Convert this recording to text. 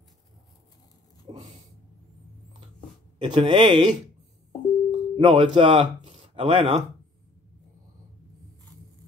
It's an A. No, it's Atlanta.